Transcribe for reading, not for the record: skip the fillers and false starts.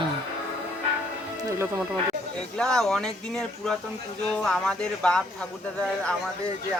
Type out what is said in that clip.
এগুলো তো মোটামুটি। এগুলা অনেক দিনের পুরাতন পুজো। আমাদের বাপ ঠাকুরদাদা, আমাদের যে।